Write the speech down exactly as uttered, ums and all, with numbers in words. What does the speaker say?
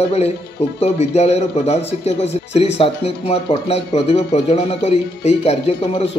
ବେଳେ ଉକ୍ତ ବିଦ୍ୟାଳୟର ପ୍ରଧାନ ଶିକ୍ଷକ ଶ୍ରୀ ସାତ୍ମିକ କୁମାର ପଟ୍ଟନାୟକ ପ୍ରଦୀପ ପ୍ରଜ୍ୱଳନ କରି ଏହି କାର୍ଯ୍ୟକ୍ରମର।